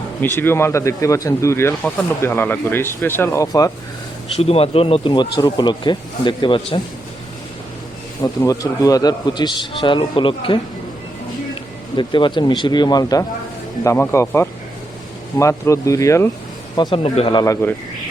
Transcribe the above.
মিশরীয় মালটা দেখতে পাচ্ছেন 2 রিয়াল 95 হালালা করে। স্পেশাল অফার শুধুমাত্র নতুন বছর উপলক্ষে। দেখতে পাচ্ছেন নতুন বছর 2025 সাল উপলক্ষে দেখতে পাচ্ছেন মিশরীয় মালটা ধামাকা অফার মাত্র 2 রিয়াল 95 হালালা করে।